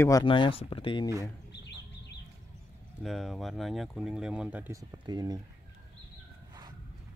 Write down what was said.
Warnanya seperti ini ya. Nah, warnanya kuning lemon tadi seperti ini.